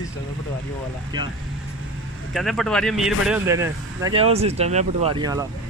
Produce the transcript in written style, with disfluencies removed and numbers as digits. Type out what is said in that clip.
System है पटवारियों वाला। क्या? कहते पटवारी अमीर बड़े होंगे ने। मैं क्या वो सिस्टम है पटवारियों वाला।